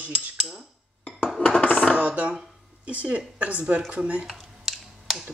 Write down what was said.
Лъжичка сода и се разбъркваме. Ето.